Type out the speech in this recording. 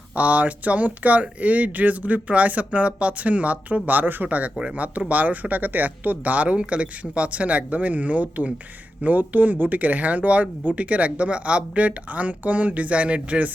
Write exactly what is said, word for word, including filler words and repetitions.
আর চমৎকার এই ড্রেসগুলির প্রাইস আপনারা পাচ্ছেন মাত্র বারোশো টাকা করে। মাত্র বারোশো টাকাতে এত দারুণ কালেকশন পাচ্ছেন, একদমই নতুন নতুন বুটিকের হ্যান্ডওয়ার্ক বুটিকের একদমই আপডেট আনকমন ডিজাইনের ড্রেস।